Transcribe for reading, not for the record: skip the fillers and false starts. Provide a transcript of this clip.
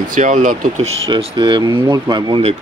Inițial, dar totuși este mult mai bun decât.